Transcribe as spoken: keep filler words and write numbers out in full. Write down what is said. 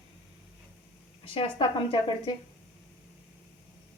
असे असतात आमच्याकडचे.